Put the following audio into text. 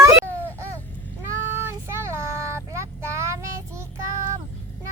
เออเออนอนสลับลับตาแม่สีกอม